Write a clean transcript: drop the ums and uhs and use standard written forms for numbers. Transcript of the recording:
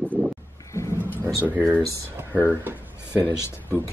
Alright, so here's her finished bouquet.